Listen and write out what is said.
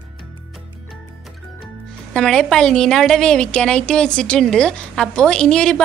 നമ്മുടെ പൽനീന അവിടെ വേവിക്കാനായിട്ട് വെച്ചിട്ടുണ്ട്. അപ്പോൾ ഇനിയൊരു